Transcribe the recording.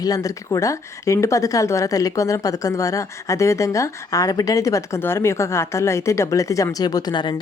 మహిళలందరికీ కూడా రెండు పథకాల ద్వారా, తల్లికి వందనం పథకం ద్వారా, అదేవిధంగా ఆడబిడ్డ నిధి పథకం ద్వారా మీ యొక్క ఖాతాల్లో అయితే డబ్బులు అయితే జమ చేయబోతున్నారండి.